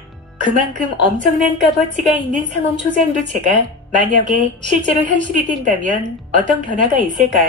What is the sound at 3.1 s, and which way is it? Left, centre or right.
Speech, right.